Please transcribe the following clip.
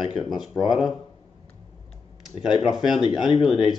Make it much brighter. Okay, but I found that you only really need